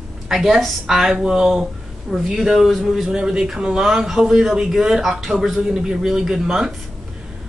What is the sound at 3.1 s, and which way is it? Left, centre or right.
Speech, centre.